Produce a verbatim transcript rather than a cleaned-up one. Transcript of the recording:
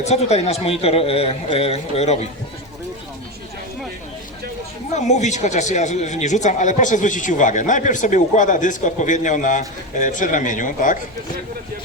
Co tutaj nasz monitor e, e, robi? Mam mówić, chociaż ja nie rzucam, ale proszę zwrócić uwagę. Najpierw sobie układa dysk odpowiednio na e, przedramieniu, tak?